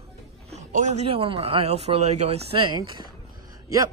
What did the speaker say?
Oh yeah, they do have one more aisle for Lego, I think. Yep.